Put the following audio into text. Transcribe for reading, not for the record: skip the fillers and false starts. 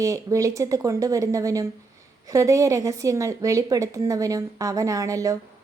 വെളിച്ചത്ത് കൊണ്ടുവരുന്നവനും ഹൃദയരഹസ്യങ്ങൾ വെളിപ്പെടുത്തുന്നവനും അവനാണല്ലോ.